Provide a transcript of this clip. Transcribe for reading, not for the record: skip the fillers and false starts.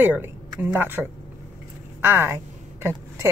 Clearly not true. I can tell.